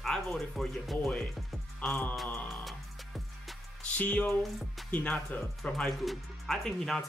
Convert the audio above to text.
I voted for your boy, Shio Hinata from Haikyuu. I think Hinata